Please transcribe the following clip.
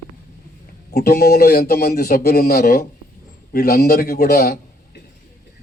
కుటుంబంలో ఎంతమంది సభ్యులు ఉన్నారో వీళ్ళందరికీ కూడా.